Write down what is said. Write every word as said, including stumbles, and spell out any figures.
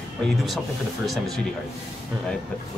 When you do something for the first time, it's really hard, right? But